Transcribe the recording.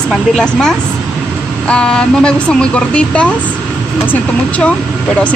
Expandirlas más. No me gustan muy gorditas, lo siento mucho, pero así.